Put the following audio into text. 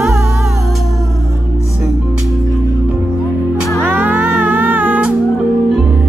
Sing.